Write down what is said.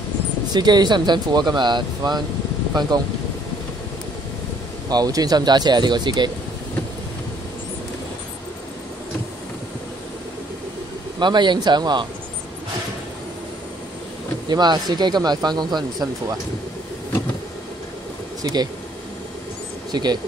司機辛唔辛苦啊？今日返工，哇！好專心揸車啊！呢個司機。媽咪影相喎。點啊？司機今日返工辛唔辛苦啊？司機，司機。